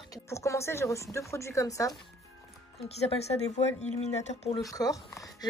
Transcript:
Pour commencer, j'ai reçu deux produits comme ça. Donc ils appellent ça des voiles illuminateurs pour le corps. J'ai